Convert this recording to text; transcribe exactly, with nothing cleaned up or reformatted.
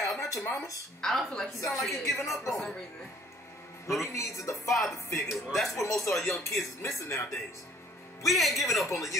Not your mama's. I don't feel like he's a Sound like he's giving up on for some reason. What he needs is the father figure. That's what most of our young kids is missing nowadays. We ain't giving up on the youth.